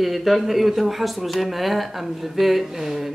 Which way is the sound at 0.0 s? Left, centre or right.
Centre.